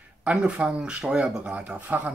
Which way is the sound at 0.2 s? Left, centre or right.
Centre.